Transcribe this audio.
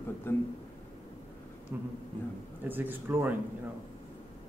But then, yeah. It's exploring.